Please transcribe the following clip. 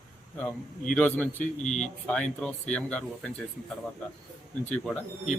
ఈ రోజు నుంచి ఈ సాయంత్రం సీఎం గారు ఓపెన్ చేసిన తర్వాత నుంచి కూడా ఈ